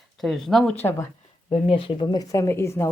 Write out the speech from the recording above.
To już znowu trzeba wymieszać, bo my chcemy iść na